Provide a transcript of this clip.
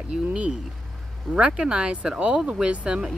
You need. Recognize that all the wisdom